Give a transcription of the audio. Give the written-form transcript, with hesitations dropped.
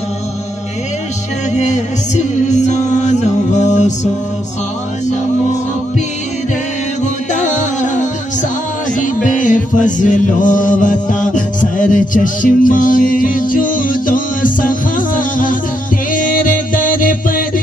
ए शह सिमनान गौसो आलमो पीरे खुदा, साहिबे फज़लो वता, सर चश्माए जूदो सखा, तेरे दर पर।